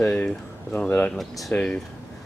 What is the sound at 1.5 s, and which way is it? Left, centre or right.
Speech, left.